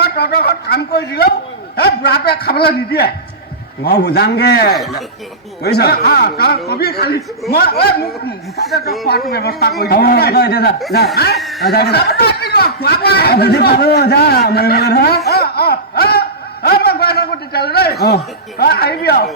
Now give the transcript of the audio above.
তহঁতৰ ঘৰত কাম কৰি দিলেও এই বুঢ়াটোৱে খাবলৈ নিদিয়ে। মই বুজামগে, বুজিছ? অ, তই কবি খালি, মই ঐ মোক মুঠতে তই খোৱাটো ব্যৱস্থা কৰি হ'ব, হ'ব, তই এতিয়া যা, যা। যা, যা, যা। খোৱা বোৱা। বুজি পালো, যা, মৰিবলৈ ধৰা। অ, মই গৈ থাকো তেতিয়াহ'লে দেই। অ। তই আহিবি আৰু।